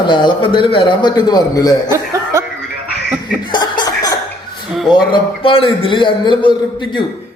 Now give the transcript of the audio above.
നാളെ ഇപ്പൊ എന്തായാലും വരാൻ പറ്റുമെന്ന് പറഞ്ഞല്ലേ? ഉറപ്പാണ്, ഇതില് ഞങ്ങള് വെറുപ്പിക്കും.